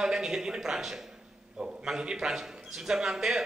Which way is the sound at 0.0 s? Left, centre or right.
Centre.